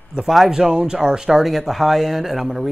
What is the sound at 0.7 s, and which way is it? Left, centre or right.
Speech, right.